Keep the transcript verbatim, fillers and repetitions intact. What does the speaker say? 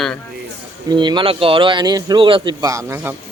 มีมะละกอด้วย อันนี้ลูกละสิบบาทนะครับ